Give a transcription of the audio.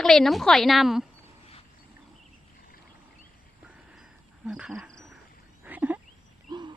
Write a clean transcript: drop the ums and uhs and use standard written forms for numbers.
เล่นนำข่อยนำ นะคะ